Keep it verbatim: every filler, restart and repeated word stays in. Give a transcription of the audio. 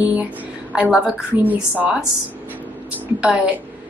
I love a creamy sauce, but